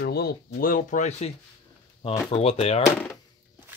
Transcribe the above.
They're a little pricey for what they are.